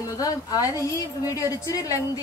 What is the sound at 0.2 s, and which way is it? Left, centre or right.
A woman's voice, left.